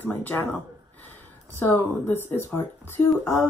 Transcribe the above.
To my channel. So this is part two of